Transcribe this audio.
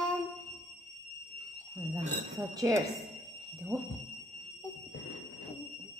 So cheers.